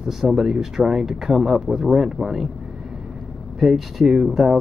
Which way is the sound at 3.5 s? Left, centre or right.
Centre.